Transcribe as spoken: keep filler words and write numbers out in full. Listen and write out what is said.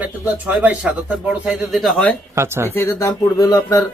ম্যাট্রেসগুলো ছয় বাই সাত, অর্থাৎ বড় সাইজের যেটা হয়। আচ্ছা। এই সাইজের দাম পড়বে হলো আপনার।